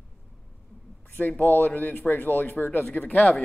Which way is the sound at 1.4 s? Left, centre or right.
Left.